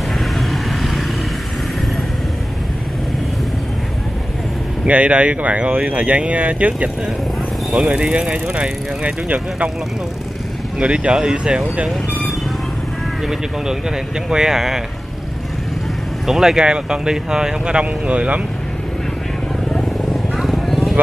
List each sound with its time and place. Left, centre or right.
0.2 s vehicle: centre
4.8 s speech: right
7.9 s speech: right
10.8 s speech: right
13.3 s speech: centre
16.3 s speech: centre; by 18.4 s right
20.1 s vehicle: centre